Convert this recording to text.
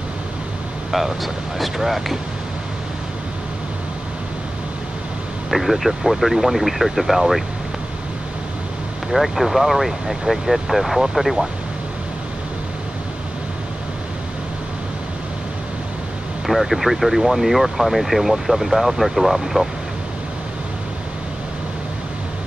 That looks like a nice track. ExecJet 431, you can be straight to Valerie. Direct to Valerie, ExecJet 431. American 331, New York, climb maintain 17,000, direct to Robbinsville.